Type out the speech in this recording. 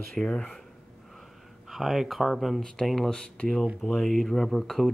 Here, high carbon stainless steel blade, rubber coated.